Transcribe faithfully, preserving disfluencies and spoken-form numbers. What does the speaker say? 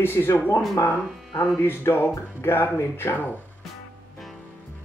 This is a one man and his dog gardening channel.